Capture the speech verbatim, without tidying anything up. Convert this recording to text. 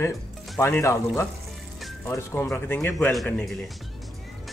मैं पानी डाल दूंगा और इसको हम रख देंगे बॉयल करने के लिए।